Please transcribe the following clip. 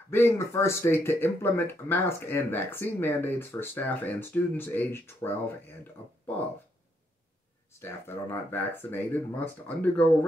Being the first state to implement mask and vaccine mandates for staff and students aged 12 and above. Staff that are not vaccinated must undergo